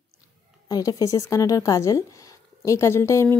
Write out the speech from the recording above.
আর এটা ফেসেস কানাডার কাজল। এই কাজলটাই আমি।